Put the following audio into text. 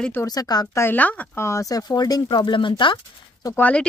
ತೋರ್ಸಕ್ ಆಗ್ತಾ ಇಲ್ಲ, so folding problem ಅಂತ. So quality.